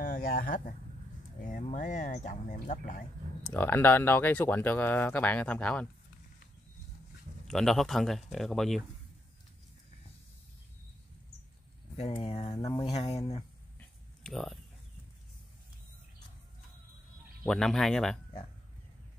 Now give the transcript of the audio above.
ra hết nè. Thì em mới trồng thì em lắp lại. Rồi anh đo cái số hoành cho các bạn tham khảo anh. Rồi anh đo thoát thân coi có bao nhiêu. Cái này 52 anh em. Rồi. Hoành 52 nha bạn. Dạ.